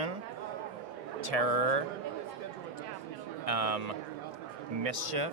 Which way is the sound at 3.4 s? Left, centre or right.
Right.